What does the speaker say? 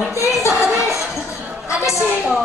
Ano Kasi, to?